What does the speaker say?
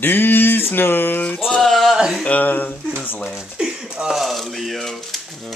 These nuts. What? This is lame. Oh, Leo.